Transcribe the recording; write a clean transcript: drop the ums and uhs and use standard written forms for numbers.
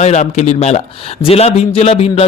রামকেলির মেলা। জেলা ভিন জেলা ভিন।